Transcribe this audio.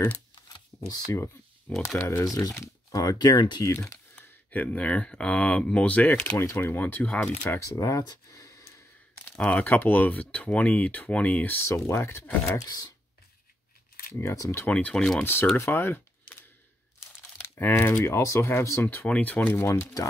We'll see what that is. There's guaranteed hit in there. Mosaic 2021, two hobby packs of that. A couple of 2020 select packs. We got some 2021 certified. And we also have some 2021